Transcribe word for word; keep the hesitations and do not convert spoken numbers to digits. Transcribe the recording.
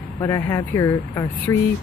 What I have here are three.